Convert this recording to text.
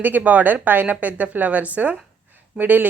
కిందికి బార్డర్, పైన పెద్ద ఫ్లవర్స్, మిడిల్.